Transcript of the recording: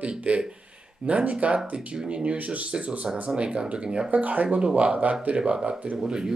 ていて、何かあって急に入所施設を探さないかん時に、やっぱり介護度が上がってれば上がってるほど有